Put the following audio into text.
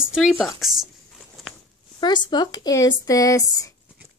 Three books. First book is this.